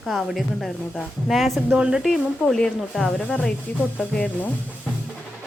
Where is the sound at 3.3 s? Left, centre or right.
Centre.